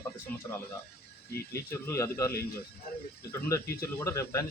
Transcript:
10 సంవత్సరాలుగా ఈ టీచర్లు, ఈ అధికారులు ఏం చేస్తున్నారు? ఇక్కడ ఉండే టీచర్లు కూడా రేపు.